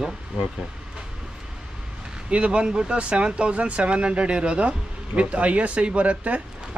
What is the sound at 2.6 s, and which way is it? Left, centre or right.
Speech, centre.